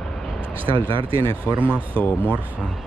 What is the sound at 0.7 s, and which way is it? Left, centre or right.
Speech, left.